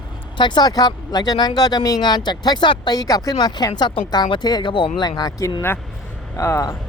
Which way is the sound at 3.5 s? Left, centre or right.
Left.